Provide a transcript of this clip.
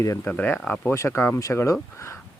ಅಂತಂದರೆ ಆ ಪೋಷಕಾಂಶಗಳು.